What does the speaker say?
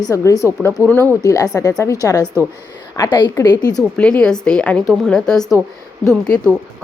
सगळी स्वप्न पूर्ण होतील असा त्याचा विचार असतो. आता इकडे ती झोपलेली असते आणि तो म्हणत असतो, धूमकेतू.